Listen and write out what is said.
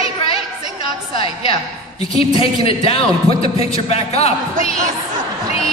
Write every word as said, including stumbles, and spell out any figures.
Right? Zinc oxide, yeah. You keep taking it down. Put the picture back up. Please, please.